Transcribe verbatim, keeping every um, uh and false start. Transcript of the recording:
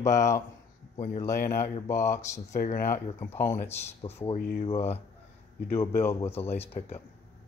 About when you're laying out your box and figuring out your components before you, uh, you do a build with a lace pickup.